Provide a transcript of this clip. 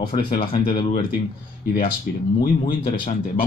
Ofrece la gente de Bloober Team y de Aspyr. Muy, muy interesante.